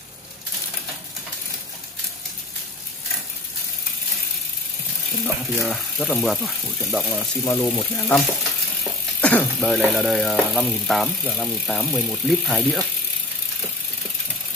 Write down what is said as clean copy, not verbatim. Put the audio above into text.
Chuyển động thì rất là mượt rồi. Bộ chuyển động là Shimano 1005. Đời này là đời 5008, giờ 5008 11 lít 2 đĩa.